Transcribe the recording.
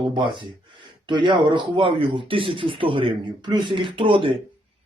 Базі, то я врахував його в 1100 гривень. Плюс електроди.